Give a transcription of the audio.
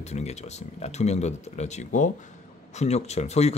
두는 게 좋습니다. 투명도도 떨어지고 훈욕처럼 소위.